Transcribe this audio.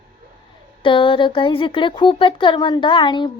तर काही इकडे खूप आहेत करवंद आणि.